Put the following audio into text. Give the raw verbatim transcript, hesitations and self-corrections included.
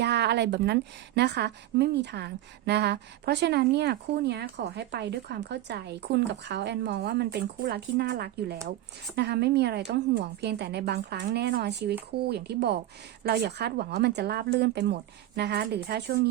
ยาอะไรแบบนั้นนะคะ ไม่มีทางนะคะ เพราะฉะนั้นเนี่ยคู่นี้ขอให้ไปด้วยความเข้าใจคุณกับเขาแอนมองว่ามันเป็นคู่รักที่น่ารักอยู่แล้วนะคะ ไม่มีอะไรต้องห่วงเพียงแต่ในบางครั้งแน่นอนชีวิตคู่อย่างที่บอก เราอย่าคาดหวังว่ามันจะราบรื่นไปหมดนะคะ หรือถ้าช่วงนี้